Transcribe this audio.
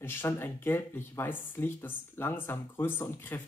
Entstand ein gelblich-weißes Licht, das langsam größer und kräftiger.